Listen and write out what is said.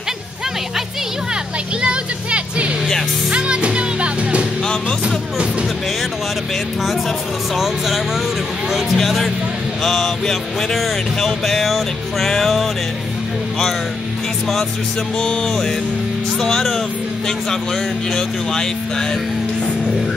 And tell me, I see you have like loads of tattoos. Yes. I want to know about them. Most of them are from the band, a lot of band concepts for the songs that I wrote and we wrote together. We have Winter and Hellbound and Crown and our Peace Monster symbol and just a lot of things I've learned, you know, through life that